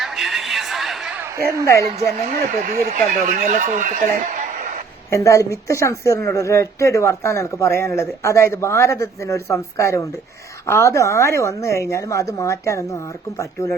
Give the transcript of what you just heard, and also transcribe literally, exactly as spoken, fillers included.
ജനകീയ സമരം. എന്തായാലും ജനങ്ങൾ പ്രതികരിക്കാൻ തുടങ്ങിയല്ലോ സുഹൃത്തുക്കളെ. എന്തായാലും മിത്ത ഷംസീറിനോട് ഒരൊറ്റ ഒരു വർത്താനം എനിക്ക് പറയാനുള്ളത്, അതായത് ഭാരതത്തിന് ഒരു സംസ്കാരമുണ്ട്. അത് ആര് വന്നു കഴിഞ്ഞാലും അത് മാറ്റാനൊന്നും ആർക്കും പറ്റൂല.